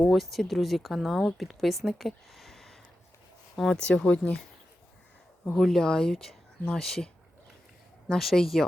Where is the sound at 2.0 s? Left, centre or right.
Centre.